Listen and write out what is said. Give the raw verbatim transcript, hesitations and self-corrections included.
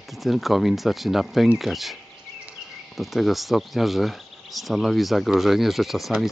Ten komin zaczyna pękać do tego stopnia, że stanowi zagrożenie, że czasami